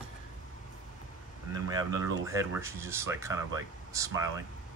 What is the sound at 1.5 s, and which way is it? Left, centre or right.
Speech, centre.